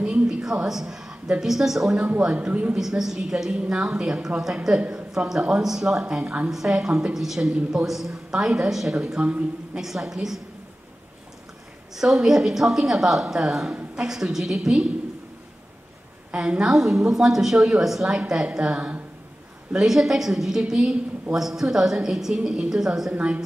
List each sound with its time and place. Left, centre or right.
0.0 s a sound: centre
1.4 s a woman's voice: centre
7.2 s a woman's voice: centre
11.9 s a woman's voice: centre
16.3 s a woman's voice: centre
19.7 s a woman's voice: centre
23.1 s speech: right